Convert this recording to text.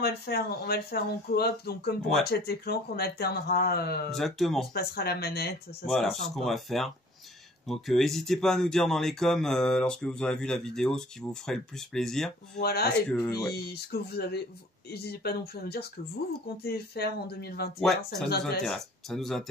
On va le faire en coop, donc comme pour Ratchet et Clank, on alternera. Exactement. On se passera la manette, ça sera ce qu'on va faire. Donc n'hésitez pas à nous dire dans les coms lorsque vous aurez vu la vidéo ce qui vous ferait le plus plaisir. Voilà, et puis ce que vous avez, n'hésitez pas non plus à nous dire ce que vous comptez faire en 2021. Ouais, ça nous intéresse. Ça nous intéresse.